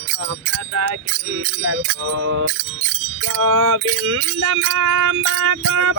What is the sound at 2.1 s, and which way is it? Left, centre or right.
Music, right.